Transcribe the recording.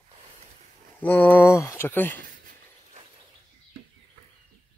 No, czekaj.